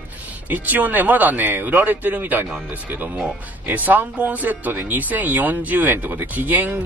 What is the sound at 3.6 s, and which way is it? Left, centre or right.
Speech, right.